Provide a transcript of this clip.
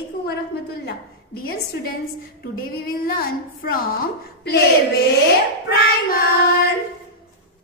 Warahmatullah. Dear students, today we will learn from Playway Primer.